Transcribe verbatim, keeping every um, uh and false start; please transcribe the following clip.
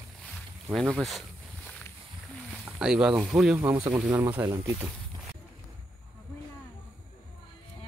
Bueno, pues ahí va don Julio. Vamos a continuar más adelantito.